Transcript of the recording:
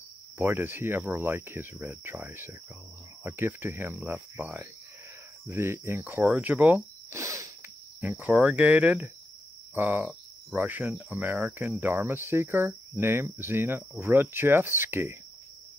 Boy, does he ever like his red tricycle. A gift to him left by the incorrigible, incorrugated Russian-American Dharma seeker named Zina Rachevsky.